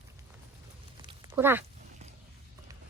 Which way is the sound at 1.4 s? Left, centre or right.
Centre.